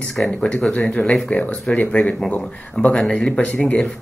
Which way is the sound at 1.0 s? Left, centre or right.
Centre.